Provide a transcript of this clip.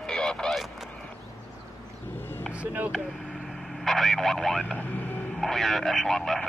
AR pri. Sunoco. Profane 11, clear echelon left.